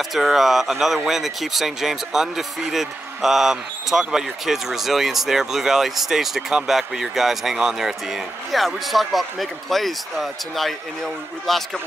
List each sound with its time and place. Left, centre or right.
0.1 s speech: centre